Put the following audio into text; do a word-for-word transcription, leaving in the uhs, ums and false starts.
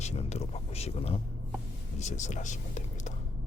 하시는 대로 바꾸시거나 리셋을 하시면 됩니다.